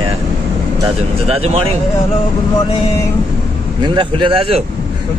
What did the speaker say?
यहाँ दाजु हुनुहुन्छ। दाजु, morning. Hello, good morning. निन्द्रा खुल्यो दाजु?